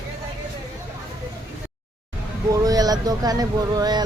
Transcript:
বড় এলার দোকানে বড়।